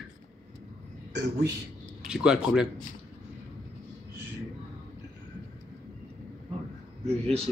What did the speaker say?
Oui. C'est quoi le problème? Le G, c'est.